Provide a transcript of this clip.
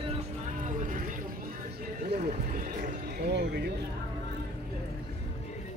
Hello to you.